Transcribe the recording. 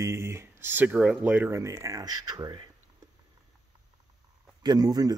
The cigarette lighter and the ashtray. Again, moving to